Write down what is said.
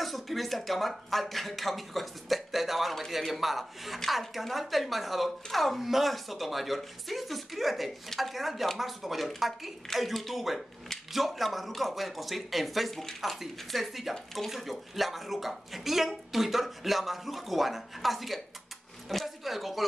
Suscribirse al canal, este tabano me tiene bien mala. Al canal del manejador Amar Sotomayor. Sí, suscríbete al canal de Amar Sotomayor aquí en YouTube. Yo, La Marruca, lo pueden conseguir en Facebook, así, sencilla, como soy yo, La Marruca. Y en Twitter, La Marruca Cubana. Así que, un besito de coco.